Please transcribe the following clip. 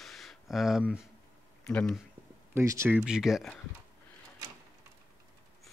Then these tubes you get.